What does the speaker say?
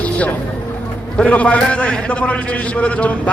그리고 빨간색 핸드폰을 주신 분은 좀.